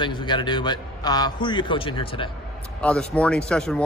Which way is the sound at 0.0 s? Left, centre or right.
Centre.